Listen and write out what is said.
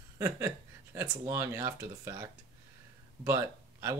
That's long after the fact. But I